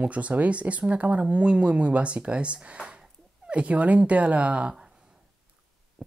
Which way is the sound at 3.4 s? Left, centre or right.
Right.